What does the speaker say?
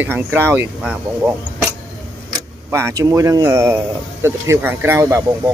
ខាងក្រោយបាទបងបងបាទជាមួយនឹងទស្សនភាពខាងក្រោយបាទបងបង។